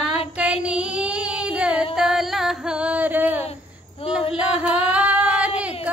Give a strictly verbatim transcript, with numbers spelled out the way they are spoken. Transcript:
कनीर तलहर लहर।